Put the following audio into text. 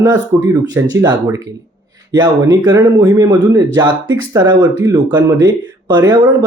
50 कोटी वृक्षांची लागवड केली. या वनीकरण मोहिमेमधून जागतिक स्तरावरती लोकांमध्ये पर्यावरण.